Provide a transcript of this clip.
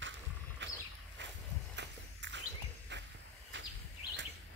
(no speech)